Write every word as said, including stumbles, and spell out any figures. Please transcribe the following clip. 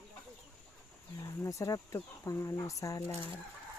Ah, masarap to pang ano, salad.